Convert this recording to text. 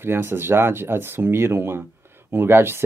Crianças já assumiram um lugar de